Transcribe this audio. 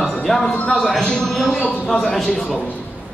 يا اما تتنازل عن شيء دنيوي أو تتنازل عن شيء اخروي.